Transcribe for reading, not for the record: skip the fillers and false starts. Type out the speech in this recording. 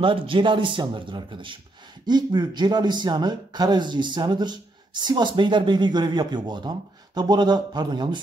Celali isyanlarıdır arkadaşım. İlk büyük Celali isyanı Karayazıcı isyanıdır. Sivas Beylerbeyliği görevi yapıyor bu adam. Tabi bu arada pardon yanlış.